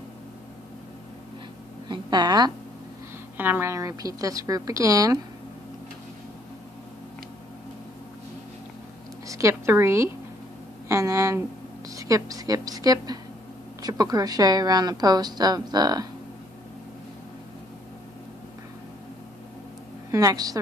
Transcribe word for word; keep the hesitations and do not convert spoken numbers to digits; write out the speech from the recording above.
Like that. And I'm going to repeat this group again. Skip three, and then skip, skip, skip, triple crochet around the post of the next three.